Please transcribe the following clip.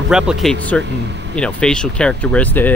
Replicate certain, you know, facial characteristics.